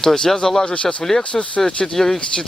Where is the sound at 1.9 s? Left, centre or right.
Centre.